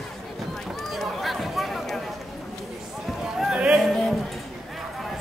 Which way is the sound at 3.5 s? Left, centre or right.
Centre.